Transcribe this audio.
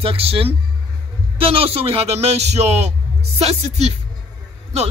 Protection. Then also we have the Mensure Sensitive. No,